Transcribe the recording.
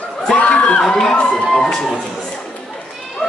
Thank you for the memories and opportunities.